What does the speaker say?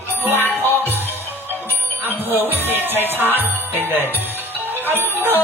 อยู่อ่างทอง อำเภอวิเศษชัยชาญ เป็นไง กำเนิ